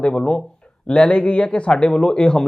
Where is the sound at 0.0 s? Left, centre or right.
Centre.